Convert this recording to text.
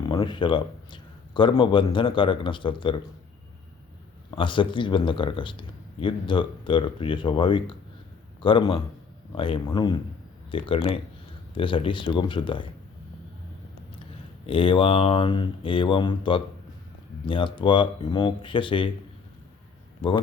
मनुष्याला कर्म बंधनकारक नसतात, तर आसक्तीच बंधनकारक असते. युद्ध तर तुझे स्वाभाविक कर्म आहे, म्हणून ते करणे त्यासाठी सुगमसुद्धा आहे. एवं त्वात् ज्ञात्वा विमोक्ष्यसे. भगवंत.